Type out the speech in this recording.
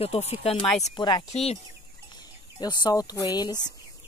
Eu tô ficando mais por aqui, eu solto eles.